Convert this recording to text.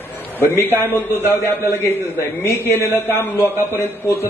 पण मी काय म्हणतो, जाऊ दे, आपल्याला घ्यायचंच नाही. मी केलेलं काम लोकांपर्यंत पोहोचलं.